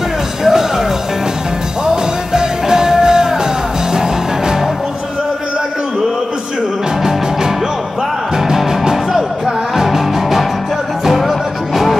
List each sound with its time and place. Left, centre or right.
0.4 s music: centre
2.3 s music: right
8.5 s music: centre